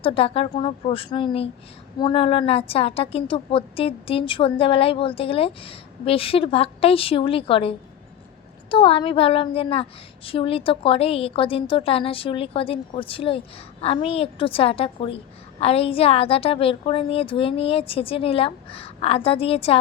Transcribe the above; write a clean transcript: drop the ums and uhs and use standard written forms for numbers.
তো ডাকার কোনো প্রশ্নই নেই। মনে হলো না, চাটা কিন্তু প্রত্যেক দিন সন্ধ্যেবেলায় বলতে গেলে বেশিরভাগটাই শিউলি করে। তো আমি ভাবলাম যে না, শিউলি তো করেই, এ কদিন তো টানা শিউলি কদিন করছিলই, আমি একটু চাটা করি। আর এই যে আদাটা বের করে নিয়ে ধুয়ে নিয়ে ছেঁচে নিলাম, আদা দিয়ে চা।